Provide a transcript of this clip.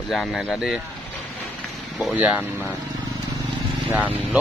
Dàn này là đi bộ dàn lốp.